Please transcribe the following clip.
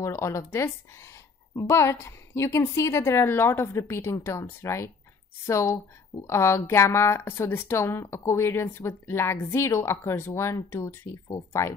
All of this, but you can see that there are a lot of repeating terms, right? So gamma, so this term covariance with lag 0 occurs 1, 2, 3, 4, 5.